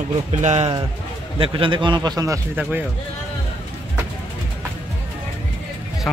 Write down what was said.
Group ପିଲା ଦେଖୁଛନ୍ତି କ'ଣ ପସନ୍ଦ ଆସୁଛି ତାକୁ ଆଉ।